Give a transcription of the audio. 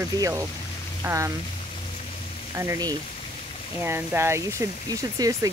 Revealed underneath. And you should seriously